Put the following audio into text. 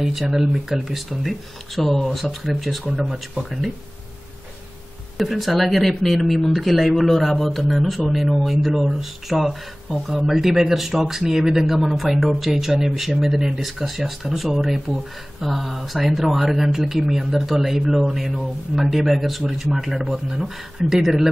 ఈ ఛానల్ మీకు కల్పిస్తుంది. సో సబ్స్క్రైబ్ చేసుకుంటే మర్చిపోకండి ఫ్రెండ్స్. అలాగే రేపు నేను మీ ముందుకి లైవ్లో రాబోతున్నాను. సో నేను ఇందులో ఒక మల్టీబ్యాగర్ స్టాక్స్ని ఏ విధంగా మనం ఫైండ్ అవుట్ చేయొచ్చు అనే విషయం మీద నేను డిస్కస్ చేస్తాను. సో రేపు సాయంత్రం 6 గంటలకి మీ అందరితో లైవ్లో నేను మల్టీబ్యాగర్స్ గురించి మాట్లాడబోతున్నాను. అంటే ఇది